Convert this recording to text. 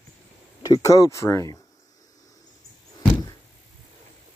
to cold frame.